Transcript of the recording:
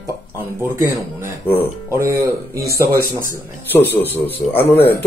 ボルケーノもね、あれ、インスタ映えしますよね。そうそうそうそう。あのね、